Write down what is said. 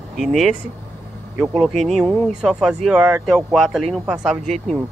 E nesse eu coloquei nenhum e só fazia o ar até o 4 ali, não passava de jeito nenhum.